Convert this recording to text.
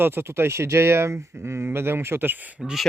To, co tutaj się dzieje. Będę musiał też dzisiaj.